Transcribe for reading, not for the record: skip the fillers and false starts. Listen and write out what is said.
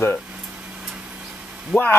Look. Wow!